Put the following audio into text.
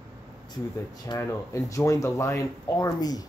to the channel and join the Lion Army.